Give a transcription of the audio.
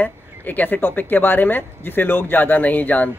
एक ऐसे टॉपिक के बारे में जिसे लोग ज़्यादा नहीं जानते।